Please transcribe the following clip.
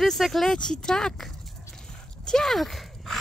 Rysek leci, tak. Tak.